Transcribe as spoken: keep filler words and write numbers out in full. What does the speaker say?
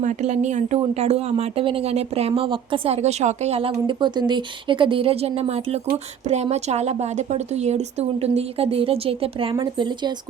మాటలన్నీ అంటూ ఉంటాడు. ఆ మాట వినగానే ప్రేమ ఒక్కసారిగా షాక్ అయ్యి అలా ఉండిపోతుంది. ఇక ధీరజ్ అన్న మాటలకు ప్రేమ చాలా బాధపడుతూ ఏడుస్తూ ఉంటుంది. ఇక ధీరజ్ అయితే ప్రేమను పెళ్లి చేసుకు.